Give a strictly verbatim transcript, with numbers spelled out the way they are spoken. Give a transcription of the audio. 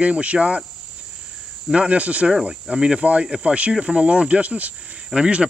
Game was shot? Not necessarily. I mean, if I if I shoot it from a long distance and I'm using a